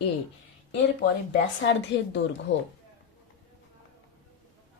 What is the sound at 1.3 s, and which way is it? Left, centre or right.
Speech, left.